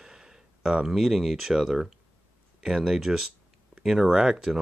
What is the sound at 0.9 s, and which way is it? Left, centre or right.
Speech, centre.